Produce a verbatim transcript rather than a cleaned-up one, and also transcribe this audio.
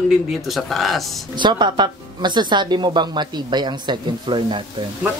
Din dito sa taas. So, Papa, masasabi mo bang matibay ang second floor natin? Mat-